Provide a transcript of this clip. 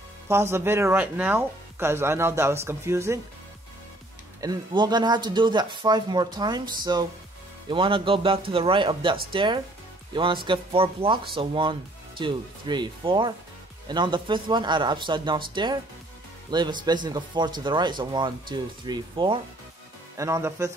Pause the video right now, because I know that was confusing. And we're gonna have to do that 5 more times, so you want to go back to the right of that stair. You want to skip 4 blocks, so 1, 2, 3, 4. And on the fifth one, add an upside down stair. Leave a spacing of 4 to the right, so 1, 2, 3, 4. And on the fifth